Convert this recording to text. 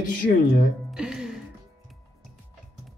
Düşüyorsun ya?